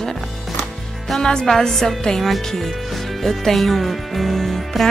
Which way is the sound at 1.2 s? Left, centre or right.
Centre.